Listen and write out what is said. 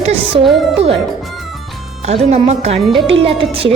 സോപ്പുകൾ, അത് നമ്മൾ കണ്ടിട്ടില്ലാത്ത ചില.